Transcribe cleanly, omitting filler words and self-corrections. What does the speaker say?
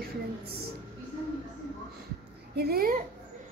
Friends, இது.